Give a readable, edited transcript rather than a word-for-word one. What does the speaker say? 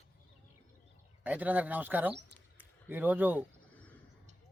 రైతులందరికీ నమస్కారం. ఈరోజు